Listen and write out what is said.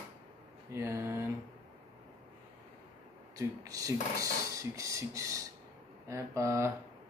Yan. 2 6 6 6. Ayan pa.